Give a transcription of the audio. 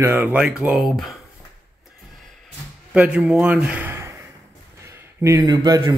A light globe. Bedroom one. You need a new bedroom.